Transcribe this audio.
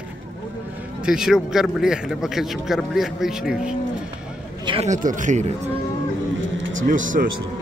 تيشريو بقر مليح، لما كانش بقر مليح ما يشريوش. شحال هذا الخير هذا؟ 326.